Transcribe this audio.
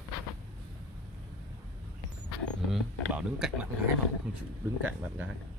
Ừ, bảo đứng cạnh bạn gái mà cũng không chịu đứng cạnh bạn gái.